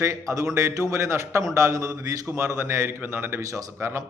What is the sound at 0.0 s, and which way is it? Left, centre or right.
A man's voice, right.